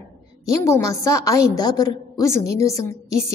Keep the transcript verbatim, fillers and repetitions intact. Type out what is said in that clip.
Ең болмаса айында бір өзіңнен өзің есеп.